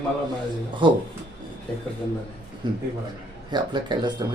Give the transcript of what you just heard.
मला मिळालेलं. हो. शेखर चंदाने. हे मला मिळालं. हे आपल्या कैलासधाम.